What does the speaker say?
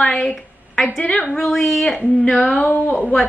Like, I didn't really know what